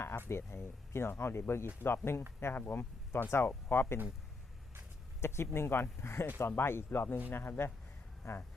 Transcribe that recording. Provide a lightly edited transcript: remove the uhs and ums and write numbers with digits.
อัปเดตให้พี่น้องเฮาได้เบิ่งอีกรอบนึงนะครับผมตอนเช้าขอเป็น จะคลิปหนึงก่อน ตอนบ่ายอีกรอบนึงนะครับเด้อ